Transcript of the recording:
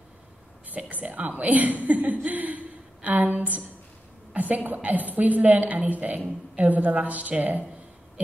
Fix it, aren't we? And I think if we've learned anything over the last year,